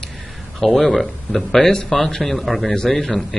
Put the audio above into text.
However, the best functioning organization